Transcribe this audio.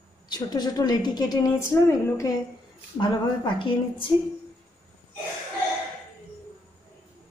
ছোট ছোট লেটি কেটে নিয়েছিলাম, এগুলোকে ভালোভাবে পাকিয়ে নিচ্ছি।